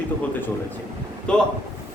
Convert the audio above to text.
হতে চলেছে। তো।